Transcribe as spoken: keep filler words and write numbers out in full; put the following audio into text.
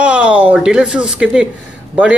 Delicious, कितनी बढ़िया।